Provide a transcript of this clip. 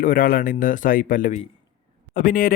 ഒരാളാണ് ഇന്ന് സായി പല്ലവി. അഭിനയ.